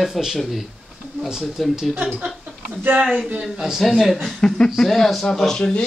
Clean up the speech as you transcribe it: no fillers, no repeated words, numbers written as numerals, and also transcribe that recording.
הספר שלי, אז אתם תדעו. די באמת. אז הנה, זה הסבא שלי.